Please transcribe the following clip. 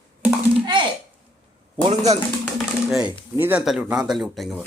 ஏய். ஒழுங்கா. ஏய், நீ தான் தள்ளி விட்ட, நான் தள்ளி விட்டேன். இங்கே.